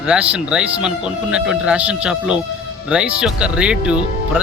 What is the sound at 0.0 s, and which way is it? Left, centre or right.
Speech, centre.